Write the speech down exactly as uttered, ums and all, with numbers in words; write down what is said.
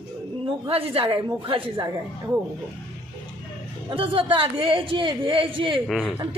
मुखाची जागा आहे, मुखाची जागा आहे. हो हो, तसंच होता, द्यायची द्यायची आणि.